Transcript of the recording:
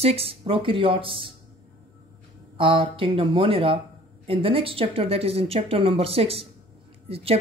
6, prokaryotes or kingdom Monera. In the next chapter, that is in chapter number 6,